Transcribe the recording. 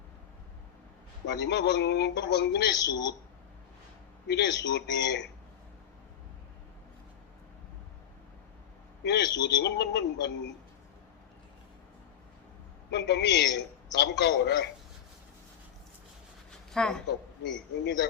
บัดนี้มาเบิ่งอยู่ในสูตร อยู่ในสูตรนี่ อยู่ในสูตรนี่มันบ่มี 39 นะ ค่ะ 39 นี่มันมีแต่